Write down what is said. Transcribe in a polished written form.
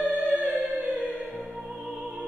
(no speech)